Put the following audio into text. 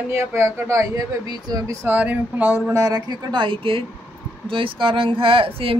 पे कढ़ाई है, बीच में भी सारे में फ्लावर बना रखे कढ़ाई के। जो इसका रंग है सेम।